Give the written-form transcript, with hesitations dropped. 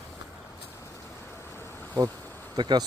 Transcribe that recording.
От така.